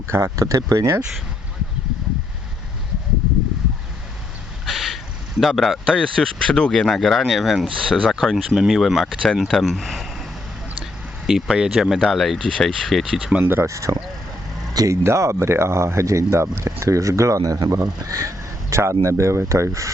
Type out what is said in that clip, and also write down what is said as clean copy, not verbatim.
To ty płyniesz? Dobra, to jest już przydługie nagranie, więc zakończmy miłym akcentem i pojedziemy dalej dzisiaj świecić mądrością. Dzień dobry, o, dzień dobry. Tu już glony, bo czarne były, to już.